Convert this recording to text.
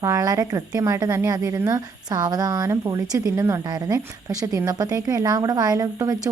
വളരെ കൃത്യമായിട്ട് തന്നെ അതിരുന്ന് സാവധാനം പൊളിച്ച് തിന്നുന്നുണ്ടായിരുന്നേ. പക്ഷെ തിന്നപ്പോഴത്തേക്കും എല്ലാം കൂടെ വായിലോട്ട് വെച്ച്.